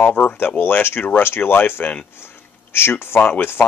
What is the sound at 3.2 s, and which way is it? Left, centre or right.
Speech, left.